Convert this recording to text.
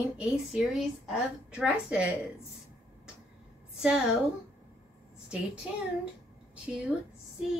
A series of dresses. So stay tuned to see.